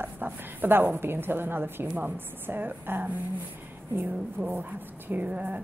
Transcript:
Stuff. But that won't be until another few months, so you will have to